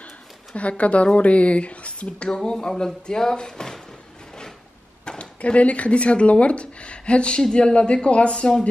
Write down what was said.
فهكا ضروري خص تبدلوهم اولا للضياف. كذلك خديت هاد الورد، هادشي ديال la décoration.